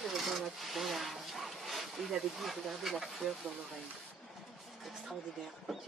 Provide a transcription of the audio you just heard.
Il avait dit, regardez la fleur dans l'oreille. Extraordinaire.